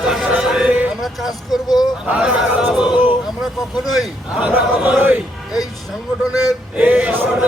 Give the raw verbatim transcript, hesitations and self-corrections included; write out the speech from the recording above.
আমরা কাজ করব। আমরা কখনোই এই সংগঠনের।